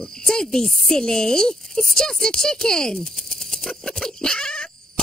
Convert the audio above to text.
Don't be silly. It's just a chicken.